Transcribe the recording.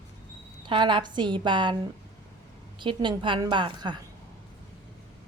ถ้ารับ4บาน คิด1,000 บาทค่ะ